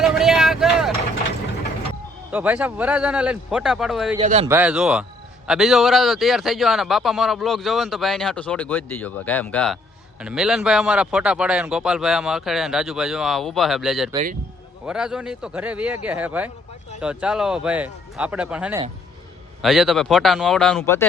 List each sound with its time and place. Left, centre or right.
0.0 s vehicle: centre
2.3 s speech: centre
4.2 s a man's voice: centre
4.5 s speech: centre
14.1 s a man's voice: centre
14.8 s speech: centre